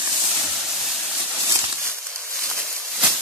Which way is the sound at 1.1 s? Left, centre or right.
Right.